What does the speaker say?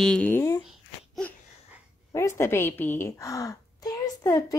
Where's the baby? There's the